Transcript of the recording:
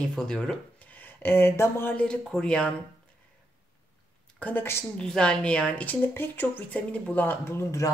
Keyif alıyorum. Damarları koruyan, kan akışını düzenleyen, içinde pek çok vitamini bulunduran.